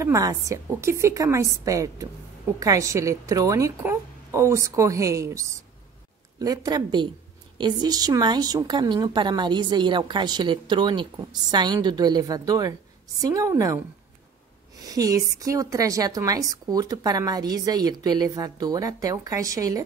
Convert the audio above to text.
Farmácia, o que fica mais perto? O caixa eletrônico ou os correios? Letra B. Existe mais de um caminho para Marisa ir ao caixa eletrônico saindo do elevador? Sim ou não? Risque o trajeto mais curto para Marisa ir do elevador até o caixa eletrônico.